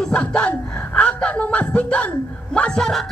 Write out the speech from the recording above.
Disahkan akan memastikan masyarakat.